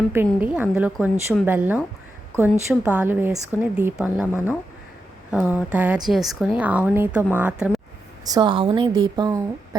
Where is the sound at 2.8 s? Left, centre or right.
Centre.